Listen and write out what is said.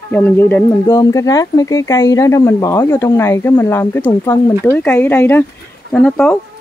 Giờ mình dự định mình gom cái rác mấy cái cây đó đó mình bỏ vô trong này, cái mình làm cái thùng phân mình tưới cây ở đây đó cho nó tốt.